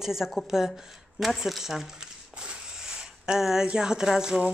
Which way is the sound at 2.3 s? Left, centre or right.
Centre.